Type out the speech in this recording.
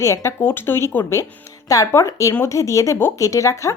একটা কোট তৈরি করবে। তারপর এর মধ্যে দিয়ে দেব কেটে রাখা।